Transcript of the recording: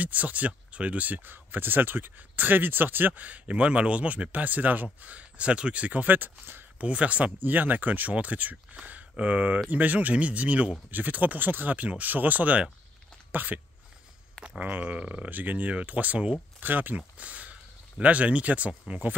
Vite sortir sur les dossiers. En fait, c'est ça le truc. Très vite sortir. Et moi, malheureusement, je mets pas assez d'argent. C'est ça le truc. C'est qu'en fait, pour vous faire simple, hier, Nacon, je suis rentré dessus. Imaginons que j'ai mis 10 000 euros. J'ai fait 3% très rapidement. Je ressors derrière. Parfait. Hein, j'ai gagné 300 euros très rapidement. Là, j'avais mis 400. Donc en fait,